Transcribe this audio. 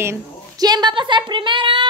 ¿Quién va a pasar primero?